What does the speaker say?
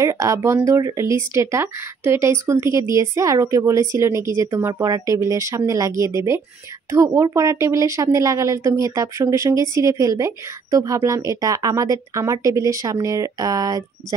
বন্দর লিস্ট এটা, তো এটা স্কুল থেকে দিয়েছে। আর ওকে বলেছিল নাকি যে তোমার পড়ার টেবিলের সামনে লাগিয়ে দেবে। তো ওর পড়ার টেবিলের সামনে লাগালে তো মেহতাব সঙ্গে সঙ্গে ছিঁড়ে ফেলবে। তো ভাবলাম এটা আমার টেবিলের সামনের।